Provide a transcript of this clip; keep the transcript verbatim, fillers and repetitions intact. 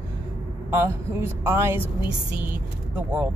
uh, whose eyes we see the world.